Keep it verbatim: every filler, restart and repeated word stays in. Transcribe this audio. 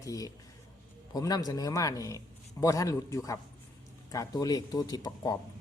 ที่ ผมนำเสนอมานี่บ่ทันหลุดอยู่ครับ กะตัวเลขตัวที่ประกอบ